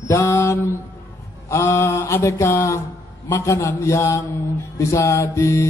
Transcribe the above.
Dan aneka makanan yang bisa di.